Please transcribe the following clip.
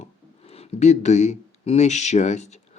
Біди, нещасть.